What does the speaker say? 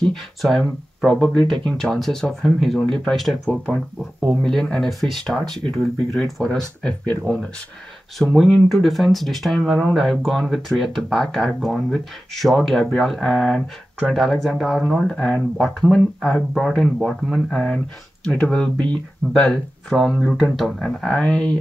So I'm probably taking chances of him. He's only priced at 4.0 million, and if he starts, it will be great for us FPL owners. So moving into defense, this time around I have gone with three at the back. I have gone with Shaw, Gabriel and Trent Alexander-Arnold, and Botman. I have brought in Botman, and it will be Bell from Luton Town. And I